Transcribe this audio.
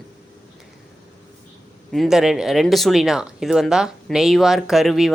இந்த ரெண்டு சுழினா இது வந்தால் நெய்வார் கருவி.